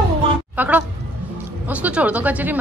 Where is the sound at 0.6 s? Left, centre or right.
Centre.